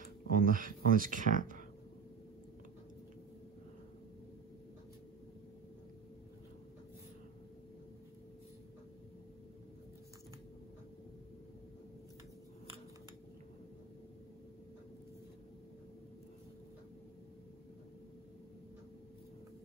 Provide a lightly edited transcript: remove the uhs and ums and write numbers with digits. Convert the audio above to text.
On his cap.